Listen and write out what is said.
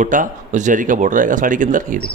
गोटा और जरी का बॉर्डर आएगा साड़ी के अंदर। ये देखिए।